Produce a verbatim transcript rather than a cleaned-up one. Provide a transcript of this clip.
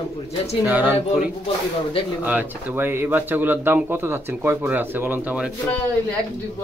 সাহারানপুরি। আচ্ছা, তো ভাই এই বাচ্চাগুলোর দাম কত চাচ্ছেন, কয় পরে আছে বলেন তো আমার একটু? এক দুই।